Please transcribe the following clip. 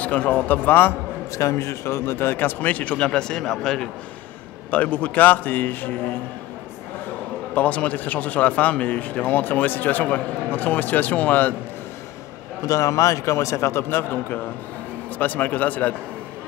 Jusqu'en genre top 20, jusqu'à même jusqu'à 15 premiers, j'étais toujours bien placé, mais après j'ai pas eu beaucoup de cartes et j'ai pas forcément été très chanceux sur la fin, mais j'étais vraiment en très mauvaise situation, quoi. En très mauvaise situation aux dernières mains, j'ai quand même réussi à faire top 9, donc c'est pas si mal que ça. C'est la